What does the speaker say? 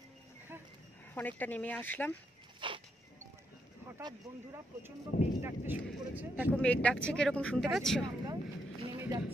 অনেকটা নেমে আসলাম। হঠাৎ বন্ধুরা প্রচন্ড মেঘ ডাকতে শুরু করেছে। দেখো মেঘ ডাকছে কিরকম, শুনতে পাচ্ছ? আমরা নেমে যাচ্ছি।